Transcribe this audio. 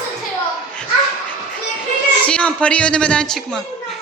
Cihan, parayı ödemeden çıkma.